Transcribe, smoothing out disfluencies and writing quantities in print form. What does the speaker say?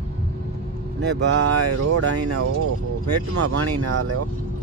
ને ભાઈ રોડ અહીંના, ઓહો, પેટમાં પાણી ના હાલે હો.